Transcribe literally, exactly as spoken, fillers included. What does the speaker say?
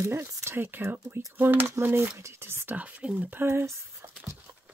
Let's take out week one's money ready to stuff in the purse.